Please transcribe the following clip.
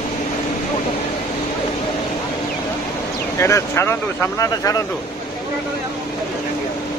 ଏଇଟା ଛାଡ଼ନ୍ତୁ, ସାମ୍ନାଟା ଛାଡ଼ନ୍ତୁ।